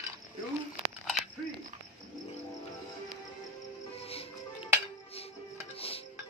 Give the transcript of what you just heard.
2, 3.